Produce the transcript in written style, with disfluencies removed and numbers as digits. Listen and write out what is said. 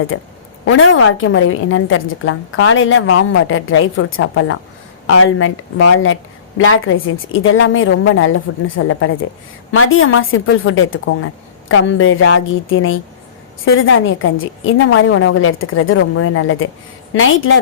உணவு வாழ்க்கை முறை என்னன்னு தெரிஞ்சுக்கலாம். காலையில் warm water, dry fruit சாப்பிட்லாம். Almond, walnut, black raisins இதெல்லாமே ரொம்ப நல்ல ஃபுட்னு சொல்லப்படுது. மதியமாக சிம்பிள் ஃபுட் எடுத்துக்கோங்க. கம்பு, ராகி, திணை, சிறுதானிய கஞ்சி இந்த மாதிரி உணவுகள் எடுத்துக்கிறது ரொம்பவே நல்லது. நைட்டில்.